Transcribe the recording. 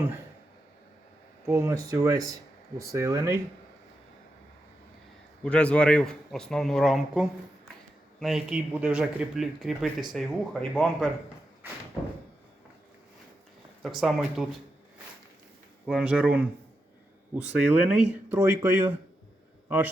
Повністю весь усилений. Уже зварив основну рамку, на якій буде вже кріпитися і вуха, і бампер. Так само і тут лонжерон усилений тройкою.